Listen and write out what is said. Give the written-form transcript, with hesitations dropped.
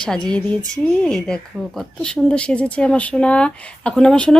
সাজিয়ে দিয়েছি। এই দেখো কত সুন্দর সেজেছে আমার সোনা। এখন আমার সোনা।